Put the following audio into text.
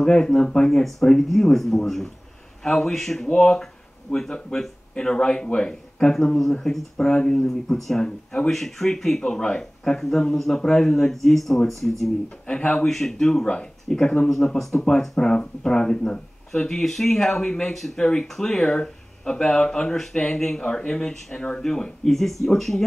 Помогает нам понять справедливость Божью, How we should walk with in a right way, как нам нужно ходить правильными путями, how we should treat people right, как нам нужно правильно действовать с людьми and how we should do right. И как нам нужно поступать праведно. So do you see how he makes it very clear about understanding our image and our doing? И здесь очень